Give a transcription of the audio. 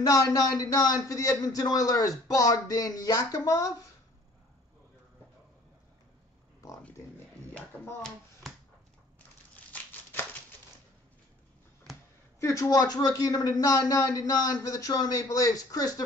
999 for the Edmonton Oilers, Bogdan Yakimov. Bogdan Yakimov. Future Watch rookie number to 999 for the Toronto Maple Leafs, Christopher.